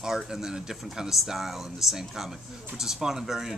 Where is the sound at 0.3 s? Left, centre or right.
Centre.